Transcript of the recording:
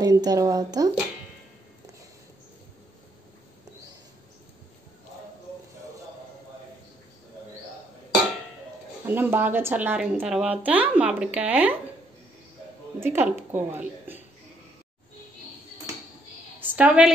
తర్వాత అన్నం బాగా చల్లారిన తర్వాత మామిడికాయ ఇది కలుపుకోవాలి. స్టవ్.